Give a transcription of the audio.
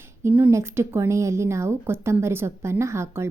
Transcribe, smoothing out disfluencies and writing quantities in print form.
ಇನ್ನು ನೆಕ್ಸ್ಟ್ ಕೊನೆಯಲ್ಲಿ ನಾವು ಕೊತ್ತಂಬರಿ ಸೊಪ್ಪನ್ನು.